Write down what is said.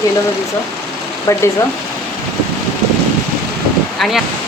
केलं होतं तिचं बड्डेचं. आणि.